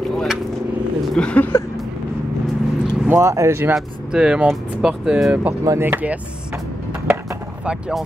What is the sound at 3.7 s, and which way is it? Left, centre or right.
Speech, centre.